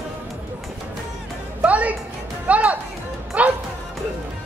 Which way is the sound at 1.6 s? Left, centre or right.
Right.